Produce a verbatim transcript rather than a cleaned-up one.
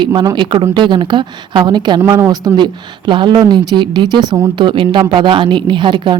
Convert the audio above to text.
మనం ఇక్కడుంటే గనక అవనికి అనుమానం వస్తుంది. లాల్లో నుంచి డీజే సౌండ్తో విందాం పదా అని నిహారిక.